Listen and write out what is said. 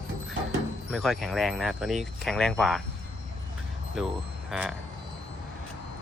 ไม่ค่อยแข็งแรงนะตัวนี้แข็งแรงกว่า ดูฮะ